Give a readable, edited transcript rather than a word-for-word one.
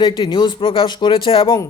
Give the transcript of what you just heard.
একটি নিউজ প্রকাশ করেছে এবং।